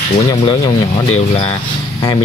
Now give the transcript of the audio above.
Của nhông lớn nhông nhỏ đều là.